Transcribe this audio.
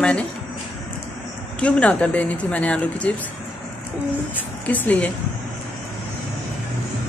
मैंने क्यों बना कर देनी थी मैंने आलू की चिप्स? किस लिए?